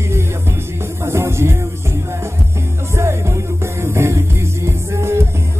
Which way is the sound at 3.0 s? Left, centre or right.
Right.